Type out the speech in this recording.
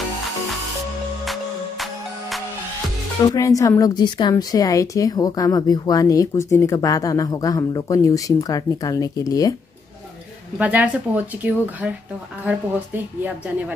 तो फ्रेंड्स, हम लोग जिस काम से आए थे वो काम अभी हुआ नहीं, कुछ दिन के बाद आना होगा हम लोग को new SIM card निकालने के लिए। बाजार से पहुंच चुकी हूँ घर, तो घर पहुंचते ये अब जाने वाले।